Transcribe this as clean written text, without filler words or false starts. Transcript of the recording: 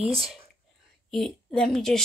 Let me just